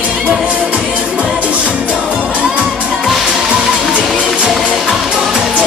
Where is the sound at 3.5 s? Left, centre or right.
Right.